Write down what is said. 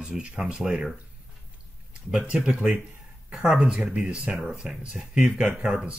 Which comes later. But typically, carbon's going to be the center of things. If you've got carbon